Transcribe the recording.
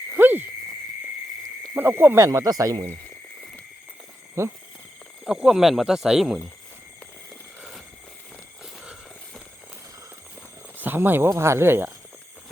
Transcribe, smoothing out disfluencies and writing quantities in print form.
เฮ้ย มันเอาความแม่นมาแตะใสมือนี่ ฮะ เอาความแม่นมาแตะใสมือนี่ สามไม้บ่ผ่านเลยอ่ะ